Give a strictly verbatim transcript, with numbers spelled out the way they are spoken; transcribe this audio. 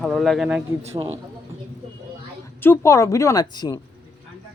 ভালো লাগে না কিছু। চুপ করো, ভিডিও বানাচ্ছি।